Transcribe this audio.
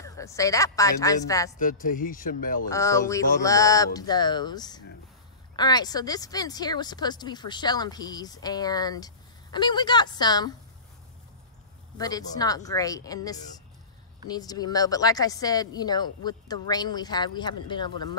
Say that 5 times fast. The Tahitian melons. Oh, we loved those. Yeah. All right, so this fence here was supposed to be for shelling peas, and I mean, we got some, but it's not great, and this needs to be mowed. But like I said, you know, with the rain we've had, we haven't been able to mow.